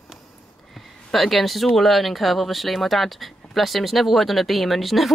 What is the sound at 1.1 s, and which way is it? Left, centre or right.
Speech, centre.